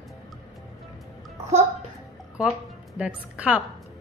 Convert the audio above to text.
Cup. Cup. That's cup.